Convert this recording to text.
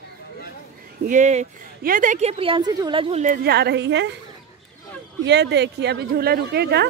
ये देखिए प्रियांशी झूला झूलने जा रही है। ये देखिए अभी झूला रुकेगा।